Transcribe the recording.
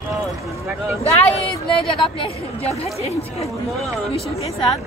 Guys, मैं जगह change कर दी विशु के साथ.